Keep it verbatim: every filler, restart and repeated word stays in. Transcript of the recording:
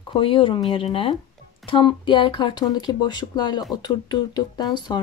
Koyuyorum yerine. Tam diğer kartondaki boşluklarla oturturduktan sonra.